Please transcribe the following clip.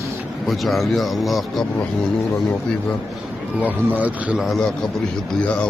واجعل يا الله قبره نورا وطيبا. اللهم أدخل على قبره الضياء.